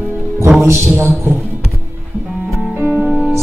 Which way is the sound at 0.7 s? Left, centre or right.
Right.